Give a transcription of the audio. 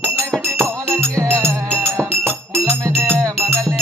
உன்னை விட்டு போவதற்கு உள்ளமெது மகளே.